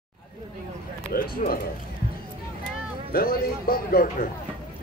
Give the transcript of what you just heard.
Let's run up. Melanie Baumgartner.